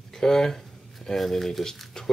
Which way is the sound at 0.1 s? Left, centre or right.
Centre.